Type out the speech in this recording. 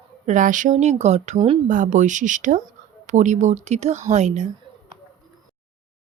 রাসায়নিক গঠন বা বৈশিষ্ট্য পরিবর্তিত হয় না।